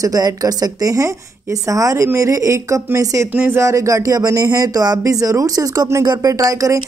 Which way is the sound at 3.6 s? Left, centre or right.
Right.